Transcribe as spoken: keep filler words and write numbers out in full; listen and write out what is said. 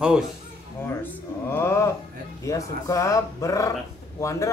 Horse. Horse. Oh, dia suka ber wander.